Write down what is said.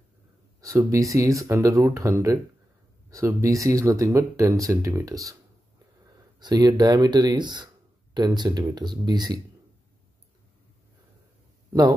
So BC is under root 100. So BC is nothing but 10 centimeters. So here diameter is 10 centimeters, BC. Now